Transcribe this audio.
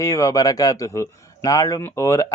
வபரகாத்துஹு. நாளும் ஓர்.